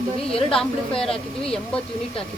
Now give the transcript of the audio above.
ಎರಡು ಆಂಪ್ಲಿಫೈಯರ್ ಹಾಕಿದ್ದೀವಿ, 80 ಯೂನಿಟ್ ಹಾಕಿದ್ದೀವಿ.